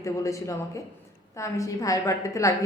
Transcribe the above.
বলেছিল আমাকে, তা আমি সেই ভাইয়ের বার্থডেতে লাগিয়ে।